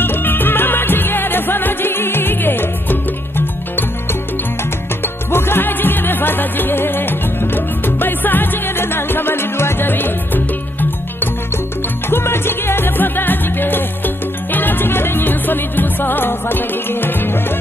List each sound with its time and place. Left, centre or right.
0.0 s music: left
12.1 s music: left